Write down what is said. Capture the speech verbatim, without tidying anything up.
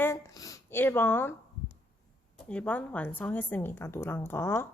일 번, 일 번 완성했습니다. 노란 거.